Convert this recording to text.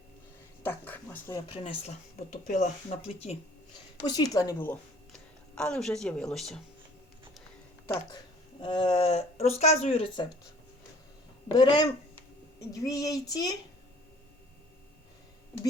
Так, масло я принесла, бо топила на плиті. Бо світла не було. Але вже з'явилося. Так, розказую рецепт. Беремо дві яйці.